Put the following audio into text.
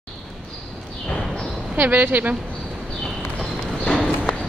Hey, videotaping.